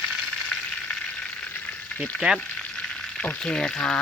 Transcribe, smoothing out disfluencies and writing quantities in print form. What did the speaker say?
ปิดแก๊ส โอเคครับ